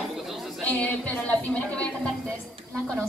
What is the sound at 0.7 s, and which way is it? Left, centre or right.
Speech, left.